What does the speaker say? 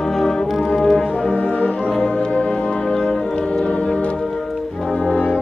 (no speech)